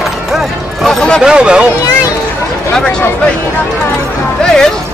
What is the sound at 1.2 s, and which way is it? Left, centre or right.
Speech, centre.